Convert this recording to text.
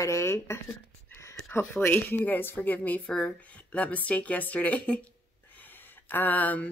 Friday. Hopefully you guys forgive me for that mistake yesterday.